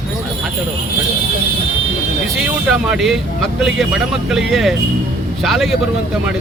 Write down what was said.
ಬಿಸಿಯೂಟ ಮಾಡಿ ಮಕ್ಕಳಿಗೆ, ಬಡ ಮಕ್ಕಳಿಗೆ ಶಾಲೆಗೆ ಬರುವಂತೆ ಮಾಡಿ.